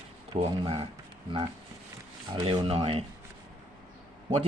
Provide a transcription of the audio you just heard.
ท้วงมานะ เอาเร็วหน่อย งวด